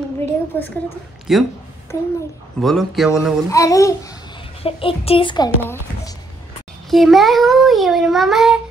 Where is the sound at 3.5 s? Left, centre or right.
Centre.